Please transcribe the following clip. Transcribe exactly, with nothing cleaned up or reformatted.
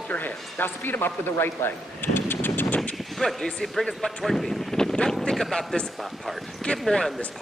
Your hands. Now speed him up with the right leg. Good. Do you see? Bring his butt toward me. Don't think about this part. Give more on this part.